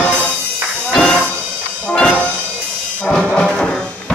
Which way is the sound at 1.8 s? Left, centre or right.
Centre.